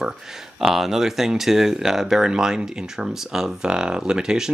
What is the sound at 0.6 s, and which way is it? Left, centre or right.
Speech, centre.